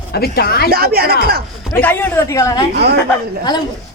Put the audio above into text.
അപ്പൊ കൈ കൊണ്ട് തട്ടിക്കളാ. അലമ്പ്.